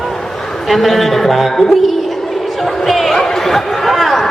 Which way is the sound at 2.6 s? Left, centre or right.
Centre.